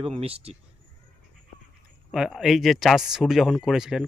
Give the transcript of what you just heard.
এবং মিষ্টি। এই যে চাষ শুরু যখন করেছিলেন,